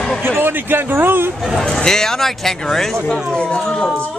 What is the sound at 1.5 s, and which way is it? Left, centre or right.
Speech, centre.